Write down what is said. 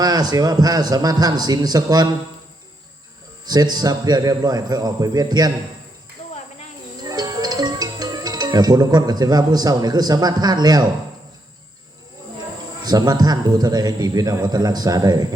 มาเสวาพาสมาทานศีลสะก่อน เสร็จสรรพเรียบร้อย ค่อยออกไปเวียนเทียน แต่ผู้ลางคนก็สิว่ามื้อเช้านี่คือสมาทานแล้ว สมาทานดูเท่าใดให้ดีพี่น้องก็จะรักษาได้